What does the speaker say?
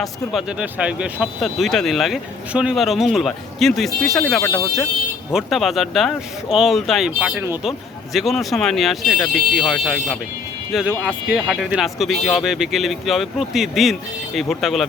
চাঁচকৈড় বাজারটা স্বাভাবিকভাবে সপ্তাহে দুইটা দিন লাগে, শনিবার ও মঙ্গলবার। কিন্তু স্পেশালি ব্যাপারটা হচ্ছে ভুট্টা বাজারটা অল টাইম পাটের মতন যে কোনো সময় নিয়ে আসলে এটা বিক্রি হয় স্বাভাবিকভাবে। যেহেতু আজকে হাটের দিন, আজকেও বিক্রি হবে, বিকেলে বিক্রি হবে, প্রতিদিন এই ভুট্টাগুলো।